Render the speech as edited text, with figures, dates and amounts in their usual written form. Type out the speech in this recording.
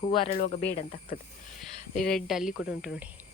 ಹೂವು ಅರಳುವಾಗ ಬೇಡ ಅಂತ ಆಗ್ತದೆ. ರೆಡ್ ಅಲ್ಲಿ ಕೂಡ ಉಂಟು ನೋಡಿ.